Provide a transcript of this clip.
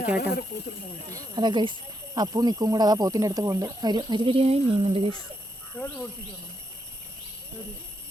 കേട്ടോ. അതാ ഗൈസ്, അപ്പവും മിക്കും കൂടെ അതാ പോത്തിന്റെ അടുത്ത് പോകുന്നുണ്ട്. വരി വരി വരിയായി നീങ്ങുന്നുണ്ട് ഗൈസ്.